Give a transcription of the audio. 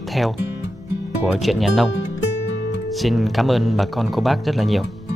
Theo của Chuyện Nhà Nông. Xin cảm ơn bà con cô bác rất là nhiều.